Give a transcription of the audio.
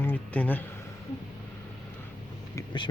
Gittiğini. Gitmiş.